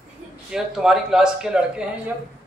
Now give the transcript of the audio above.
ये तुम्हारी क्लास के लड़के हैं ये।